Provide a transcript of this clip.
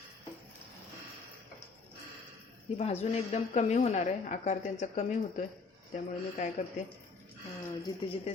ही भाजून एकदम कमी होणार आहे, आकार त्यांचा कमी होतो आहे. त्यामुळे मी काय करते, जिथे जिथे.